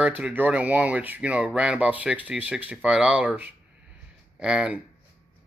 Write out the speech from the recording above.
To the Jordan 1, which, you know, ran about $60, $65. And